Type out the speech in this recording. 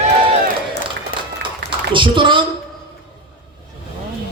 তো সুতরাং।